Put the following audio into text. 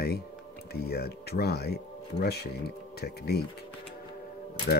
The dry brushing technique that